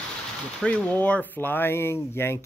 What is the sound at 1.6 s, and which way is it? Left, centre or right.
Speech, left.